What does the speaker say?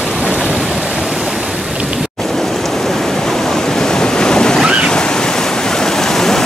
(no speech)